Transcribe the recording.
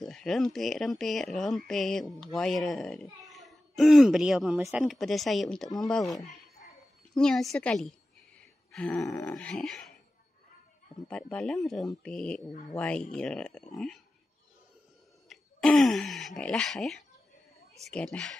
Rempit, rempit, rempit viral. Beliau memesan kepada saya untuk membawanya sekali. Ha, ya. Empat balang rempit viral. Ya. Baiklah ya. Sekianlah.